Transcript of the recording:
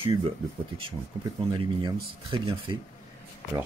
Tube de protection est complètement en aluminium, c'est très bien fait. Alors